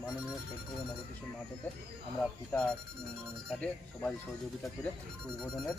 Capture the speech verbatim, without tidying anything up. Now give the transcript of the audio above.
মাননীয় শ্রদ্ধেয় নবকিশোর মাহাতোকে আমরা ফিতা কাটে সবাই সহযোগিতা করে উদ্বোধনের।